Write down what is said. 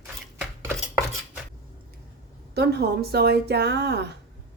ต้นหอมซอยจ้า